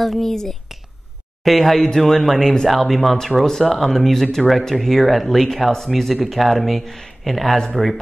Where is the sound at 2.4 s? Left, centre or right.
Centre.